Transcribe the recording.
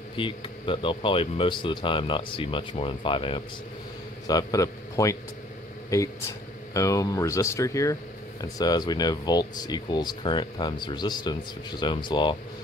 peak, but they'll probably most of the time not see much more than 5 amps. So I put a 0.8 ohm resistor here, and so as we know, volts equals current times resistance, which is Ohm's law.